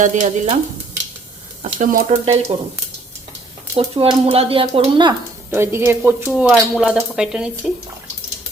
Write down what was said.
দিয়া দিলাম। আজকে মটর ডাল করুম, কচু আর মূলা দিয়া করুম না। তো এদিকে কচু আর মূলা দেখো কেটে নিচ্ছি।